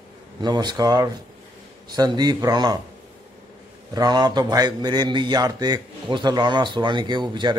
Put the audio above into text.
नमस्कार। संदीप राणा, राणा तो भाई मेरे भी यार थे, कौशल राणा सुरानी के, वो बेचारे।